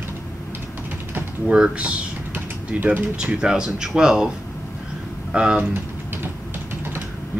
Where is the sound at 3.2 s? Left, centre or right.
Centre.